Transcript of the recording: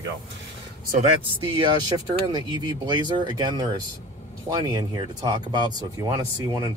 Go. So that's the shifter in the EV Blazer. Again, there is plenty in here to talk about, so if you want to see one in